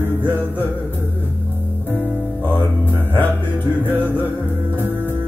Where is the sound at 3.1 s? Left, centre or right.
Left.